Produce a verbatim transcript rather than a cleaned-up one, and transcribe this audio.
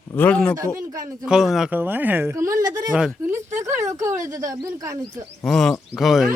रड नको. बिनकामीचं. खाऊ नका माय. का म्हणलं तरी नुसतं खवळ खवळ येतं बिनकामीचं. हो, खवळ.